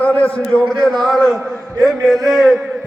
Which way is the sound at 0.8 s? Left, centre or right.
Centre.